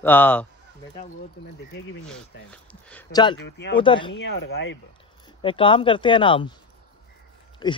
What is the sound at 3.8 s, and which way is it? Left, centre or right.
Speech, centre.